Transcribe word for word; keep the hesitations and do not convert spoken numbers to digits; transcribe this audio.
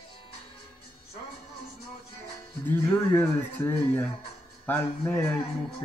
Diluvio de estrellas, palmera y mujer.